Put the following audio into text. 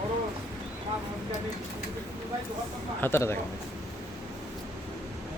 হাতাটা দেখেন।